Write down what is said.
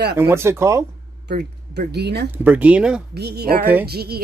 And what's it called? Bergenia. Bergenia? B-E-R-G-E-N-I-A.